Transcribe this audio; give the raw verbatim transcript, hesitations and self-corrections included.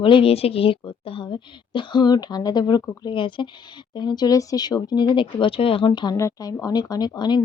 বলে দিয়েছে কী কী করতে হবে। তো ঠান্ডাতে পুরো কুকড়ে গেছে। তো এখানে চলে এসেছি সবজি নিতে। দেখতে পাচ্ছ এখন ঠান্ডার টাইম, অনেক অনেক অনেক।